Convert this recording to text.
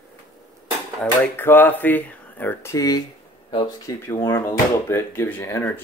I like coffee or tea. Helps keep you warm a little bit, gives you energy.